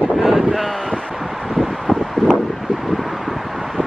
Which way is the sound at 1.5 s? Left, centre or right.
Centre.